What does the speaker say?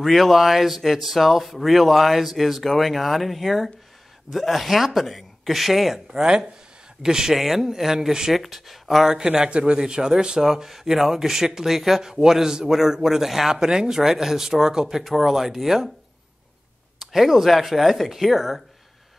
Realize itself, realize is going on in here. A happening, Geschehen, right? Geschehen and Geschicht are connected with each other. So, you know, Geschichtliche, what are the happenings, right? A historical pictorial idea. Hegel is actually, I think, here.